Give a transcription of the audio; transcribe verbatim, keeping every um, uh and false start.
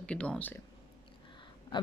की दुआओं से। अब।